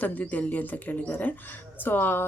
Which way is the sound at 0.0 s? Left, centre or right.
Centre.